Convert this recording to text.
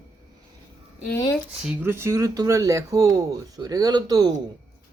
S. শীঘ্র শীঘ্র তোমরা লেখো, সরে গেল তো।